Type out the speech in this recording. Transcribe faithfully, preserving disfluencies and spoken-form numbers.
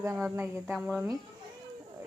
जाणार नाही आहे, त्यामुळं मी.